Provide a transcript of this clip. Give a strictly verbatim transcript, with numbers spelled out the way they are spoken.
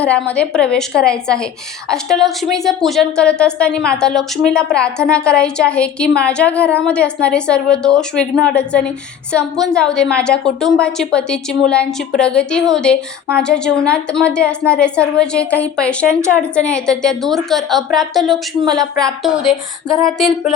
घरामध्ये प्रवेश करायचा आहे. अष्टलक्ष्मीचं पूजन करत असताना माता लक्ष्मीला प्रार्थना करायची आहे की माझ्या घरामध्ये असणारे सर्व दोष, विघ्न, अडचणी संपून जाऊ दे, माझ्या कुटुंबाची, पतीची, मुलांची प्रगती होऊ दे, माझ्या जीवनामध्ये असणारे सर्व जे काही पैशांच्या अडचणी आहेत तर त्या दूर कर, अप्राप्त लक्ष्मी मला प्राप्त होऊ दे, घरातील.